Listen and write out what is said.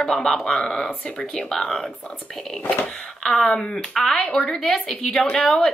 Blah, blah, blah. Super cute box. Lots of pink. I ordered this. If you don't know,